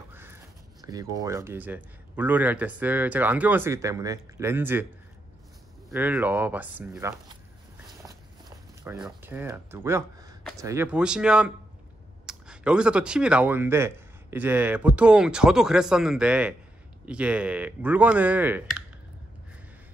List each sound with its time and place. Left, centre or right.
0.1 s crow: centre
0.8 s a man's voice: centre
5.9 s a man's voice: centre
8.1 s a sound: centre
10.6 s speech: centre